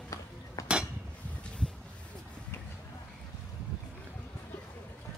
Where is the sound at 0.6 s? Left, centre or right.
Left.